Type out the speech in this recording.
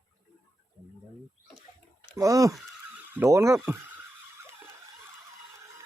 โดนครับ